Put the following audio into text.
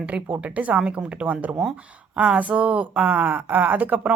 Entry போட்டுட்டு சாமி கும்பிட்டுட்டு வந்துடுவோம். ஸோ அதுக்கப்புறம்.